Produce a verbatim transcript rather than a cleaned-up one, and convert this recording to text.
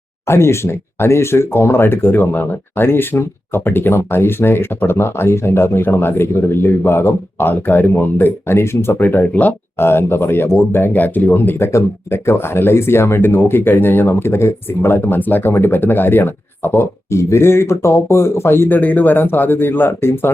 അനീഷിന്, അനീഷ് കോമണറായിട്ട് കയറി വന്നതാണ്. അനീഷിനും കപ്പടിക്കണം, അനീഷിനെ ഇഷ്ടപ്പെടുന്ന, അനീഷ് അതിന്റെ അകത്ത് നിൽക്കണം എന്ന് ആഗ്രഹിക്കുന്ന ഒരു വലിയ വിഭാഗം ആൾക്കാരുമുണ്ട്. അനീഷിനും സെപ്പറേറ്റ് ആയിട്ടുള്ള എന്താ പറയുക, vote bank actually ഉണ്ട്. ഇതൊക്കെ ഇതൊക്കെ അനലൈസ് ചെയ്യാൻ വേണ്ടി നോക്കിക്കഴിഞ്ഞ് കഴിഞ്ഞാൽ നമുക്ക് ഇതൊക്കെ സിമ്പിളായിട്ട് മനസ്സിലാക്കാൻ വേണ്ടി പറ്റുന്ന കാര്യമാണ്. അപ്പോൾ ഇവര് ഇപ്പൊ ടോപ്പ് ഫൈവിന്റെ ഇടയിൽ വരാൻ സാധ്യതയുള്ള ടീംസാണ്.